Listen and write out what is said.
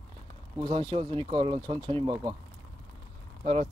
우산 씌워주니까 얼른 천천히 먹어. 알았지?